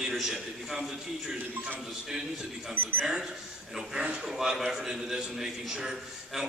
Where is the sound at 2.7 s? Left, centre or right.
Right.